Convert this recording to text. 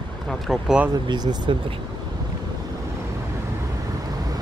Атырау Плаза бизнес центр.